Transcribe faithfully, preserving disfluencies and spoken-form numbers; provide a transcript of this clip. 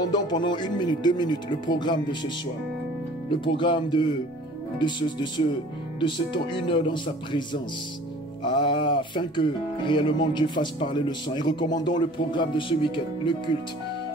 Pendant une minute, deux minutes, le programme de ce soir. Le programme de, de, ce, de, ce, de ce temps, une heure dans sa présence, afin que réellement Dieu fasse parler le sang. Et recommandons le programme de ce week-end, le culte.